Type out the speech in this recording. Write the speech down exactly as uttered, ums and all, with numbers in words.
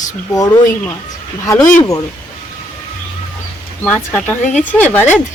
বড়ই মাছ, ভালোই বড় মাছ কাটা হয়ে গেছে। এবারে।